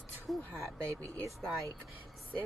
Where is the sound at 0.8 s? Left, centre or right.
Right.